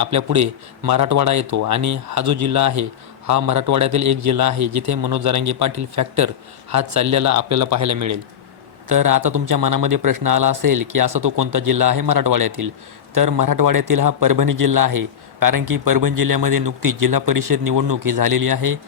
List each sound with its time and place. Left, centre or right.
0.0 s a man's voice: right